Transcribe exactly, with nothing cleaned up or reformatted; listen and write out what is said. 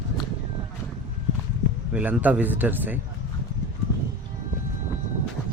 వీళ్ళంతా విజిటర్సే.